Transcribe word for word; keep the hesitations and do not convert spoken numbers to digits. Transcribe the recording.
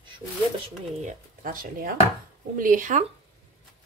شوية باش ما يطغاش عليها، ومليحه.